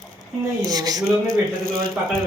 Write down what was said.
नाही हो, गुलाब नाही भेटलं तर गुलाबाच्या पाकळ्या.